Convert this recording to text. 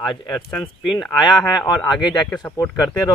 आज AdSense pin आया है और आगे जाके सपोर्ट करते रहो।